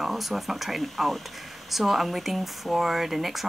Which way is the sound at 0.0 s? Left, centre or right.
Centre.